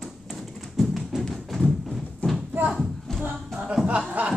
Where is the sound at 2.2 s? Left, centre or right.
Left.